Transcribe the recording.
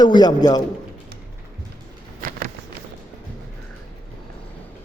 Ujawniał.